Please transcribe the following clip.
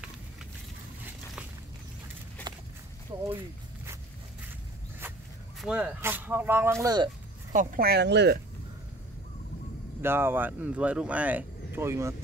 ចូលមើលហោះដងឡើងលើហោះផ្លែឡើងលើដល់បាទស្វ័យរូបឯជួយមក។